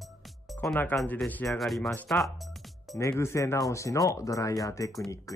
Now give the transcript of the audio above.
こんな感じで仕上がりました。寝癖直しのドライヤーテクニック。